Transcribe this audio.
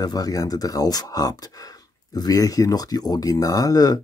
Variante drauf habt. Wer hier noch die originale